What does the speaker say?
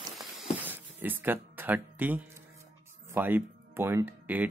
इसका 35.8।